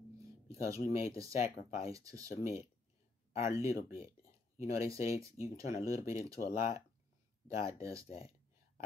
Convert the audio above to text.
Because we made the sacrifice to submit our little bit. You know, they say you can turn a little bit into a lot. God does that.